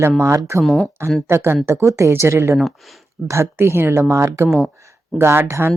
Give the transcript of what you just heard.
మార్గము అంతకంతకు తేజరిల్లును. భక్తిహీనుల మార్గము.